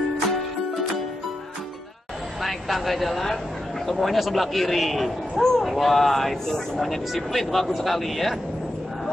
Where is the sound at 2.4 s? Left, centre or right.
Centre.